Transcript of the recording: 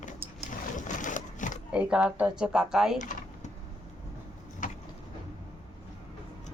এই কালারটা হচ্ছে কাকাই।